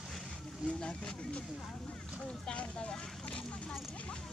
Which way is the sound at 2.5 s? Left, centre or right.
Left.